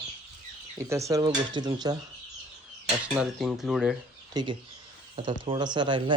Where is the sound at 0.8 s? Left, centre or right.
Centre.